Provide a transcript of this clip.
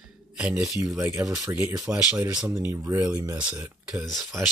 And if you like ever forget your flashlight or something, you really miss it, because flashlight.